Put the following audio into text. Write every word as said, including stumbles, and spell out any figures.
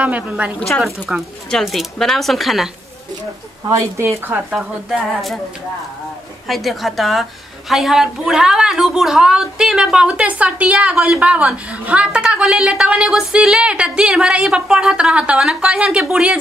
मैं अपन बानी कुछ कर तो काम। जल्दी बनाओ सन खाना। हई देख त हो दादा, हई देख त, हई हमार बुढ़ावा नु बुढ़ौती में बहुते सटिया गइल बावन। हाथ का गोले लेतवन एगो सिलेट, दिन भर ये पर पढ़त रहतवन। कहियन के बुढ़िए।